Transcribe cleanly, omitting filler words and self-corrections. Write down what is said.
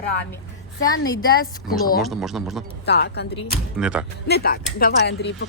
Рамі. Це не йде скло. Можна, можна, можна, можна. Так, Андрій. Не так. Не так. Давай, Андрій.